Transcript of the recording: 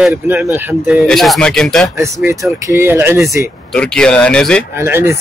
بنعمة الحمد لله. ايش اسمك انت؟ اسمي تركي العنزي. تركي العنزي؟ العنزي.